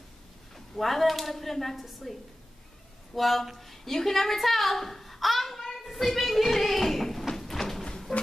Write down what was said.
Why would I want to put him back to sleep? Well, you can never tell. Onward to Sleeping Beauty!